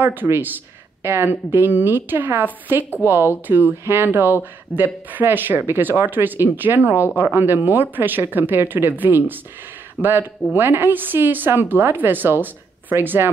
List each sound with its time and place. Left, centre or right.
0.0 s a woman's voice: right